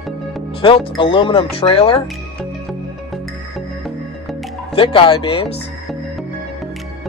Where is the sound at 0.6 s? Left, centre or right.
Centre.